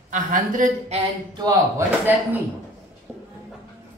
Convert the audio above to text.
112. What does that mean?